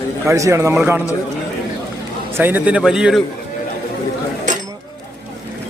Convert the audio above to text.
കാഴ്ചയാണ് നമ്മൾ കാണുന്നത്. സൈന്യത്തിന്റെ വലിയൊരു ടീം.